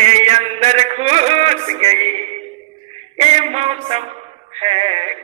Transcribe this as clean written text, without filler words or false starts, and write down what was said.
अंदर घुस गई, ये मौसम है।